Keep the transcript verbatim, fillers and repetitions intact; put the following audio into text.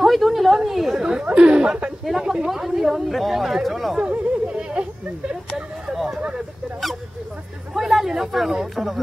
Hoi tu ni lo mi. Le lang pang hoi tu ni lo mi. Hoi la le lang pang.